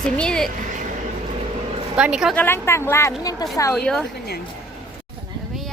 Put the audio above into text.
สิมี ตอนนี้เขากำลังตั้งร้านมันยังแตะเซาอยู่ เป็นหยัง ไม่